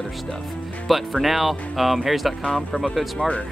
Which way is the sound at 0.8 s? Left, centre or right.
Centre.